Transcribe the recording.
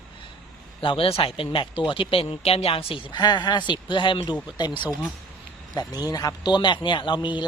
เราก็จะใส่เป็นแม็กตัวที่เป็นแก้มยาง 45 50 เพื่อให้มันดูเต็มซุ้ม แบบนี้นะครับ ตัวแม็กเนี่ยเรามี